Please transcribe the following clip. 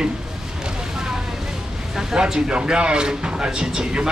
我尽量了后，但是钱金。